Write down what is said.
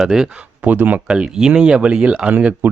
பொதுமக்கள் இணைய வழியில் அணுகக்கூடிய.